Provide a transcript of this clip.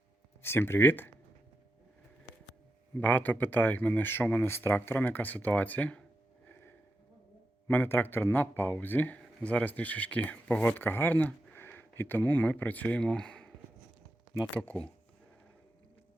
Всім привіт! Багато питають мене, що в мене з трактором, яка ситуація. У мене трактор на паузі. Зараз трішечки погодка гарна, і тому ми працюємо на току.